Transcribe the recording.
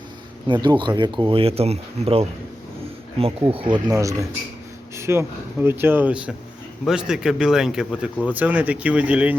Не друг, а в якого я там брав макуху однажды. Все, витягується. Бачите, яке біленьке потекло. Оце вони такі виділення.